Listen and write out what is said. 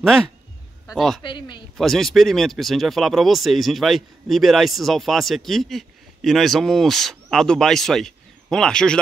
Né? Fazer um experimento. Fazer um experimento, pessoal. A gente vai falar pra vocês. A gente vai liberar esses alface aqui e nós vamos adubar isso aí. Vamos lá, deixa eu ajudar.